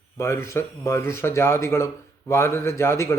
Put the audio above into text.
മനുഷ്യജാതികളും വാനരജാതികളും.